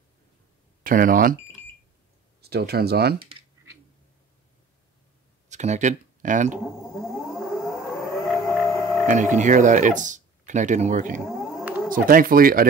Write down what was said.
Turn it on. Still turns on. It's connected, and you can hear that it's connected and working. So thankfully I